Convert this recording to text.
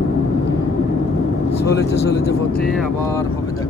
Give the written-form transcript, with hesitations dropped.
চলিতে চলিতে পথে আবার হবে দেখা।